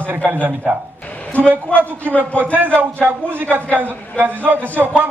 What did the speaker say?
Serikali za mitaa. Tumekuwa tukimepoteza uchaguzi katika ngazi zote, sio kwamba